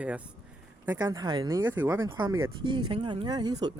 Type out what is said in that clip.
ในการถ่ายนี้ก็ถือว่าเป็นความละเอียดที่ใช้งานง่ายที่สุด